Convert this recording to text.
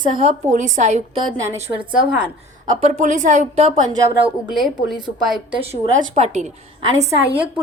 सह पोलीस आयुक्त ज्ञानेश्वर चव्हाण, अपर पोलीस आयुक्त पंजाबराव उगले, पोलीस उपायुक्त शिवराज पाटील आणि सहाय्यक.